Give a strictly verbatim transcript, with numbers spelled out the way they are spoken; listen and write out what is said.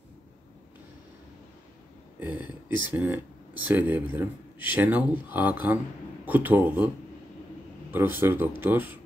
E, ismini söyleyebilirim. Şenol Hakan Kutoğlu, Profesör Doktor.